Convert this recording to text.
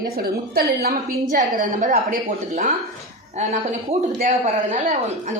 என்ன சொல்கிறது, முத்தல் இல்லாமல் பிஞ்சாக இருக்கிற அந்த மாதிரி அப்படியே போட்டுக்கலாம். நான் கொஞ்சம் கூட்டுக்கு தேவைப்படுறதுனால அந்த.